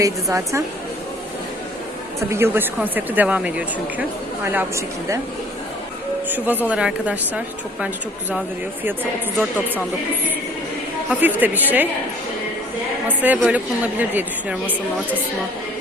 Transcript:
Zaten. Tabii yılbaşı konsepti devam ediyor çünkü. Hala bu şekilde. Şu vazolar arkadaşlar bence çok güzel duruyor. Fiyatı 34.99. Hafif de bir şey. Masaya böyle konulabilir diye düşünüyorum, masanın ortasına.